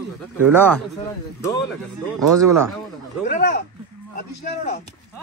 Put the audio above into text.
ولا اوزي ولا.